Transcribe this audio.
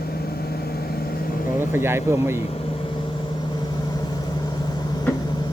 เราก็ขยายเพิ่มมาอีก